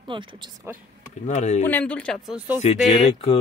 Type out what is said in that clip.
Nu știu ce să faci. Păi n-are Punem dulceață, sos de... SGR că.